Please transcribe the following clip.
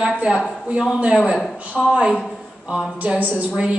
Fact that we all know at high doses, radium